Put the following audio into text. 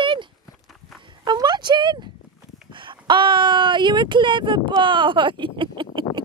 I'm watching. Oh, you're a clever boy.